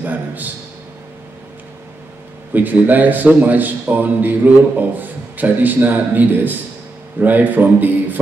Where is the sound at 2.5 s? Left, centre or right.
Right.